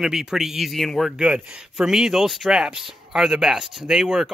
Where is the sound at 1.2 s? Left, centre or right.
Right.